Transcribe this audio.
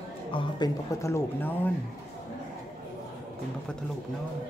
อ๋อเป็นพระพุทธรูปนอน เป็นพระพุทธรูปนอน